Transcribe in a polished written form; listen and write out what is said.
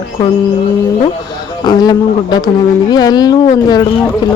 ಕೊಂಡು ಯಲ್ಲಮ್ಮನ ಗುಡ್ಡ ತನಕ ಬಂದ್ವಿ. ಅಲ್ಲೂ ಒಂದು 2-3 ಕಿಲೋ.